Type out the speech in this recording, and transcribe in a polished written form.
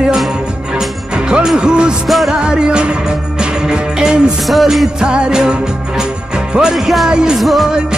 Con justo horario, en solitario, por calles voy.